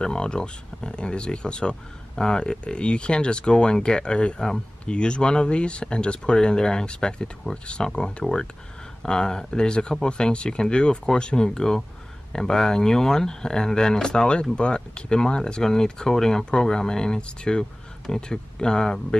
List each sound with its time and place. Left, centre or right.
0.0 s speech: left